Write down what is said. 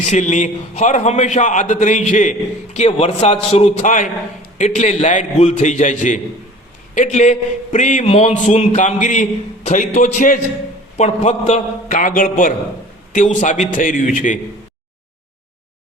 પીજીવીસીએલની હર હંમેશા આદત રહી છે કે વરસાદ શરૂ થાય એટલે લાઇટ ગુલ થઈ જાય છે. એટલે પ્રી મોન્સૂન કામગીરી થઈ તો છે જ, પણ ફક્ત કાગળ પર તેવું સાબિત થઈ રહ્યું છે.